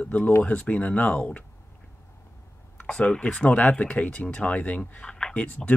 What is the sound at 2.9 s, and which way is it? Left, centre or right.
Speech, left.